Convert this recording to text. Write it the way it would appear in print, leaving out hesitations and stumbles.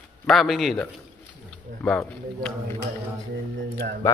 30.000 ạ. Vâng. Bây giờ.